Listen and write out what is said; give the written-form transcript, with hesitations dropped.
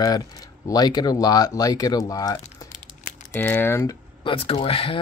Red. Like it a lot, like it a lot. And let's go ahead.